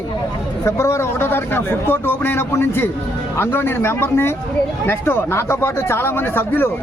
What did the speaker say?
ఫిబ్రవరి 1వ తారీఖున food court open అయినప్పటి నుంచి అందులో నేను మెంబర్ని. నెక్స్ట్ నాతో పాటు చాలామంది సభ్యులు.